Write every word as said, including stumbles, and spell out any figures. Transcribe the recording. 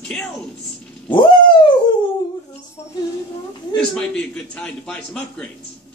Kills! Woo! This fucking This might be a good time to buy some upgrades.